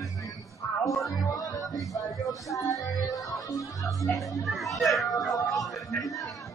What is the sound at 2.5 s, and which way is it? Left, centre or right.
Speech, left.